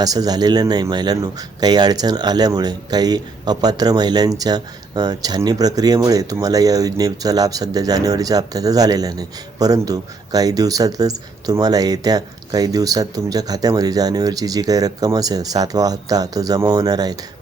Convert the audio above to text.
असं झालेलं नाही महिलांनो. काही अडचण आल्यामुळे, काही अपात्र महिलांच्या छाननी प्रक्रियेमुळे तुम्हाला या योजनेचा लाभ सध्या जानेवारीच्या हप्त्याचा झालेला नाही. परंतु काही दिवसातच तुम्हाला येत्या काही दिवसात तुमच्या खात्यामध्ये जानेवारीची जी काही रक्कम असेल, सातवा हप्ता तो जमा होणार आहे.